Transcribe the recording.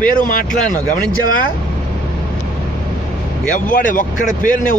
పేరు మాట్లాడను, గమనించావా? ఎవడి ఒక్కడి పేరు నేను.